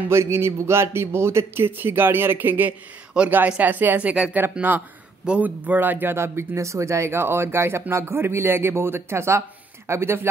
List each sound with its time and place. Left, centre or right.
0.1 s a man's voice: right